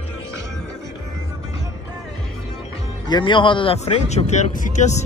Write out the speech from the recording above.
E a minha roda da frente eu quero que fique assim.